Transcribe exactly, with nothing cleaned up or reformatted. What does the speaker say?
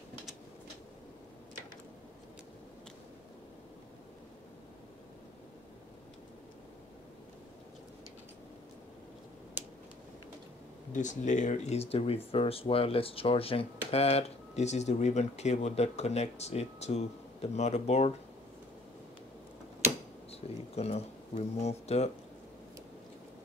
This layer is the reverse wireless charging pad. This is the ribbon cable that connects it to the motherboard. So you're gonna remove that.